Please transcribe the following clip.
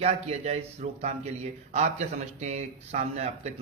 क्या किया जाए इस रोकथाम के लिए? आप क्या समझते हैं, सामने आपका?